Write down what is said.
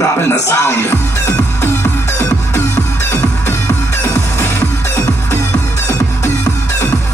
Dropping the sound.